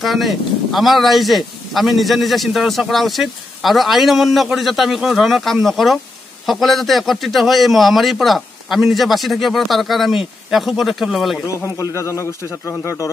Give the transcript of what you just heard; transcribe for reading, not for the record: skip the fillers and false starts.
কাৰণে আমাৰ ৰাইজে আমি নিজে নিজে চিন্তা চৰ্চা কৰা উচিত আৰু আইন অমান্য কৰি যাতে আমি কোনো ধৰণৰ কাম নকৰোঁ। সকলোৱে যাতে একত্ৰিত হৈ এই মহামাৰীৰ পৰা আমি নিজে বাচি থাকিব পাৰোঁ, তাৰ কাৰণে আমি এক সুপদক্ষেপ ল'ব লাগে। সদৌ অসম কলিতা জনগোষ্ঠী ছাত্ৰ সন্থাৰ।